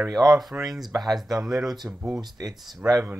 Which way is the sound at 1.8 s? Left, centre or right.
Centre.